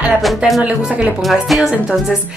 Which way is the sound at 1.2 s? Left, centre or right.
Centre.